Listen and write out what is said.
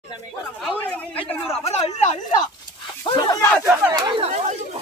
இல்ல.